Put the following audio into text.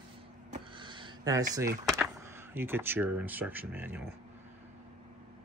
Nicely, you get your instruction manual.